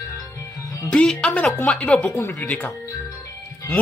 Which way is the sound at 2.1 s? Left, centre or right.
Left.